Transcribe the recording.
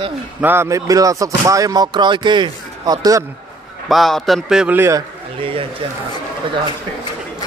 ណាមេប៊ីលសុខសប្បាយមកក្រោយគេអត់ទឿនបាទអត់ទឿនពេលវេលា លាយ៉ាងចឹង។